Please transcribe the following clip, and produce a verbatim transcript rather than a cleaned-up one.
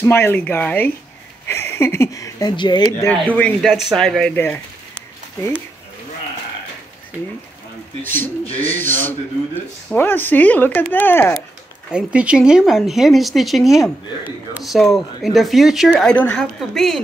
Smiley guy and Jade, they're doing that side right there. See? See? I'm teaching Jade how to do this. Well, see, look at that. I'm teaching him and him, he's teaching him. There you go. So in the future, I don't have to be.